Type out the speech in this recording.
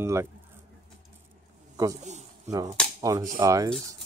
Like goes no on his eyes.